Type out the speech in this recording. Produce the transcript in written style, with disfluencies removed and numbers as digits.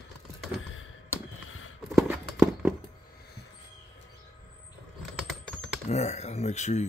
All right, make sure you